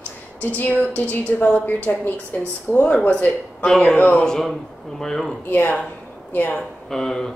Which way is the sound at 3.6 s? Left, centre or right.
Centre.